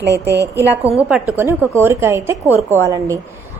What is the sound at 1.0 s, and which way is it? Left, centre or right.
A woman's voice, centre.